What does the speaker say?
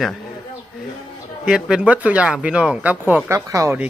เฮ็ดเป็นเบิดสุอย่างพี่น้องกับขอกกับข้าวนี่